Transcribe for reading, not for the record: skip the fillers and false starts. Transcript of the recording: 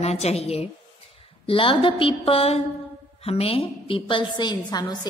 चाहिए। Love the people, हमें people से, इंसानों से।